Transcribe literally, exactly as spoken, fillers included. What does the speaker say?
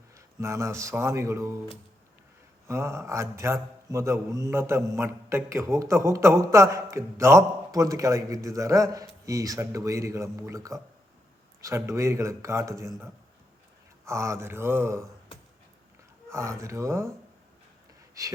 ನಾನಾ ಸ್ವಾಮಿಗಳು ಆಧ್ಯಾತ್ಮದ ಉನ್ನತ ಮಟ್ಟಕ್ಕೆ ಹೋಗ್ತಾ ಹೋಗ್ತಾ ಹೋಗ್ತಾ ದಪ್ಪ ಅಂತ ಕೆಳಗೆ ಬಿದ್ದಿದ್ದಾರೆ ಈ ಸಡ್ಡು ವೈರಿಗಳ ಮೂಲಕ, ಸಡ್ಡು ವೈರಿಗಳ ಕಾಟದಿಂದ. ಆದರೂ ಆದರೂ.